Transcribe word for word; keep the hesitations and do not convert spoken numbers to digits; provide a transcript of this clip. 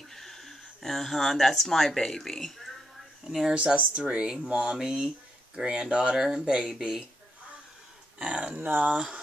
Uh-huh, that's my baby. And there's us three, mommy, granddaughter, and baby. And, uh,